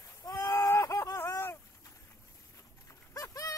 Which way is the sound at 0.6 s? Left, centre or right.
Left.